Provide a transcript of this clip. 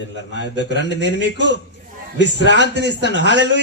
నా యొద్దకు రండి, నేను మీకు విశ్రాంతినిస్తాను. హల్లెలూయా.